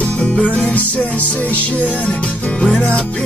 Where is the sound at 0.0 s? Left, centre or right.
Left.